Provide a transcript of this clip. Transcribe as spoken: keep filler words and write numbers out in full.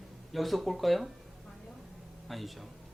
여기서 꼴까요? 아니요. 아니죠.